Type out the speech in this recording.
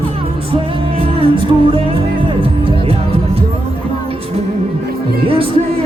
Sens górę, jakbym dotknąć mógł jeszcze.